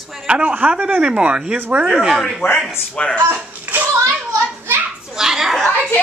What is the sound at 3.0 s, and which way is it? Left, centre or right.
Speech, centre.